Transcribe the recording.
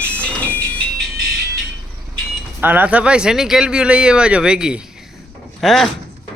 આ નાથાભાઈ, શેની કેલબી લઈ આવ્યા છો ભેગી? હે?